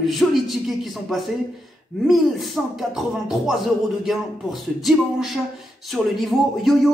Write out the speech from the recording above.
Jolis tickets qui sont passés. 1183 € de gain pour ce dimanche sur le niveau yo-yo.